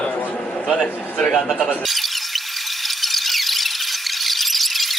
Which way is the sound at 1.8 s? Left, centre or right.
Centre.